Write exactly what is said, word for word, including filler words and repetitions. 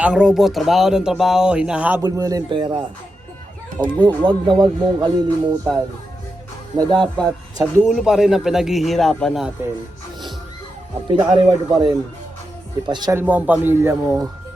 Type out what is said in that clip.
Ang robot, trabaho ng trabaho, hinahabol mo na yung pera. Wag, mo, wag na wag mong kalilimutan na dapat sa dulo pa rin ang pinaghihirapan natin. Ang pinaka-reward mo pa rin, ipasyal mo ang pamilya mo.